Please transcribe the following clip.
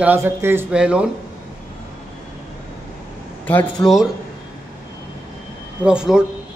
करा सकते हैं इस पे loan. Third floor, पूरा फ्लोर।